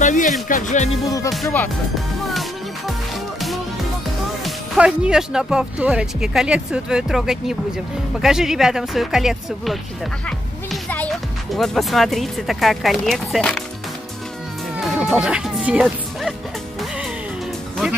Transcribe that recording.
Проверим, как же они будут открываться. Мам, мы не повторим. Конечно, повторочки. Коллекцию твою трогать не будем. Покажи ребятам свою коллекцию блокхедов. Ага, вылезаю. Вот, посмотрите, такая коллекция. Молодец. Вот.